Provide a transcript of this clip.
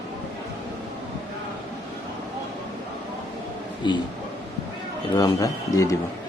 ই, এভাবে আমরা দিয়ে দিব।